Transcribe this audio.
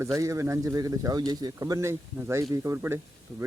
જઈએ હવે, નાનજીભાઈ કદાચ આવી જાય છે, ખબર નહીં, ના જાય પછી ખબર પડે. તો.